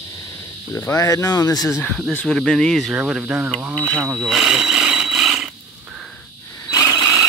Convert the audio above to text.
But if I had known this would have been easier, I would have done it a long time ago like this.